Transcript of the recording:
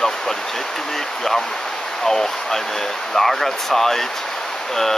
Auf Qualität gelegt. Wir haben auch eine Lagerzeit.